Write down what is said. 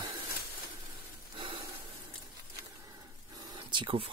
Petit coffre.